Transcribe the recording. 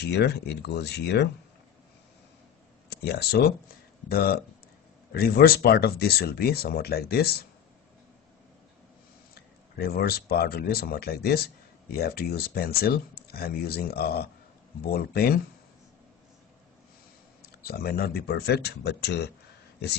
Here it goes here. Yeah, so the reverse part of this will be somewhat like this. Reverse part will be somewhat like this. You have to use pencil. I'm using a ball pen, so I may not be perfect, but it's